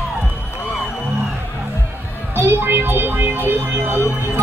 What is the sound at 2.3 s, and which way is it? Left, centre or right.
Music, right.